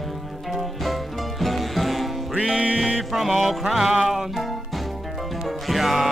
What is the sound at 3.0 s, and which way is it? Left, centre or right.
Music, centre.